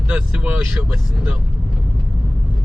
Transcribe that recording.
Da sıvı aşamasında.